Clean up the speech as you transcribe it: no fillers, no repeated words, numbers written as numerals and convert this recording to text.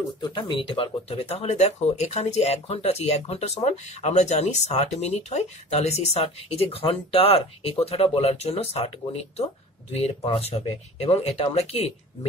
উত্তরটা মিনিটে বার করতে হবে। তাহলে দেখো এখানে যে 1 ঘন্টা আছে, 1 ঘন্টা সমান আমরা জানি 60 মিনিট হয়। তাহলে সেই 60, এই যে ঘন্টার এই কথাটা বলার জন্য 60 গুণিত 2-এর 5 হবে, এবং এটা আমরা কি?